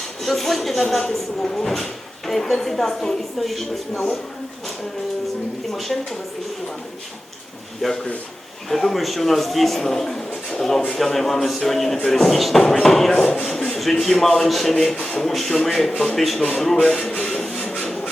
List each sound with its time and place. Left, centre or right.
0.0 s speech: centre
5.7 s speech: centre
7.8 s speech: centre
17.2 s printer: centre